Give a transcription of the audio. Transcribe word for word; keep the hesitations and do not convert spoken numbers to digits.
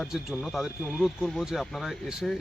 জন্য তাদেরকে অনুরোধ করব যে আপনারা এসে।